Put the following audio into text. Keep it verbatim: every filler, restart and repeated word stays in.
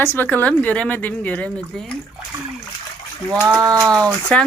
Aç bakalım. Göremedim, göremedim. Wow, sen.